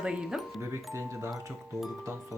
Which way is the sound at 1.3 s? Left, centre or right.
Right.